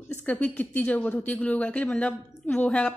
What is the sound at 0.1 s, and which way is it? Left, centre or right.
Speech, left.